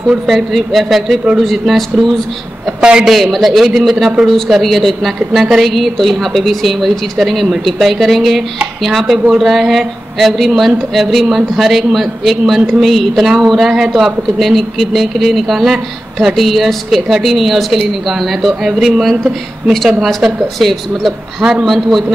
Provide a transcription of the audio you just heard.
Food factory produce इतना screws per day, मतलब एक दिन में इतना प्रोड्यूस कर रही है तो इतना कितना करेगी। तो यहाँ पे भी सेम वही चीज़ करेंगे, मल्टीप्लाई करेंगे। यहाँ पे बोल रहा है एवरी मंथ हर एक मंथ में ही इतना हो रहा है, तो आपको कितने कितने के लिए निकालना है, 13 इयर्स के लिए निकालना है। तो every month mister Bhaskar saves, मतलब हर मंथ वो इतना।